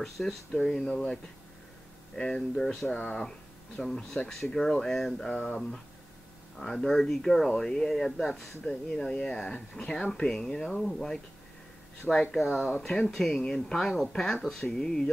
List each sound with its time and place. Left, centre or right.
0.0 s speech: centre
5.3 s speech: left
6.6 s speech: centre
12.4 s speech: centre